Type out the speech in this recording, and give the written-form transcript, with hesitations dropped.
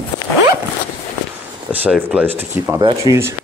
A safe place to keep my batteries.